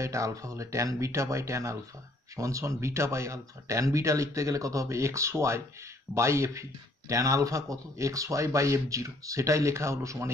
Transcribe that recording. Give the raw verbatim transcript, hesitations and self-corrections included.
এটা আলফা হলে tan beta by tan alpha সমান সমান beta by alpha. Tan beta লিখতে গেলে কত হবে? X Y by F E. Tan alpha কত? X Y by F zero. সেটাই লেখা হলো সমান।